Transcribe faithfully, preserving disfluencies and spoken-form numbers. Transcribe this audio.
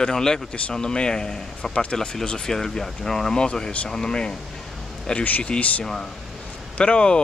Con lei perché secondo me fa parte della filosofia del viaggio, no? Una moto che secondo me è riuscitissima, però.